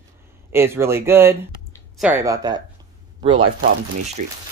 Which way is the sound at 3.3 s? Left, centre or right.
Right.